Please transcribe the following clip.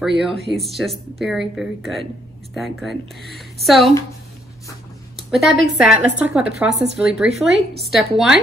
For you. He's just very, very good. He's that good. So with that being said, let's talk about the process really briefly. Step one.